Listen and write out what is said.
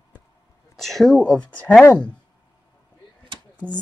2 of 10.